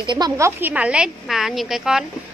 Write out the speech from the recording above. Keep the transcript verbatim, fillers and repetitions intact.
Cái mầm gốc khi mà lên mà những cái con.